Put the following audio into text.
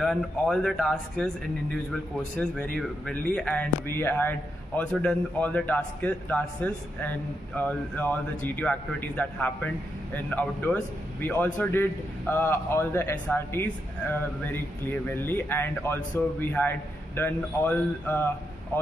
Done all the tasks in individual courses very well, and we had also done all the tasks and all the GTO activities that happened in outdoors. We also did all the SRTs very clearly, and also we had done all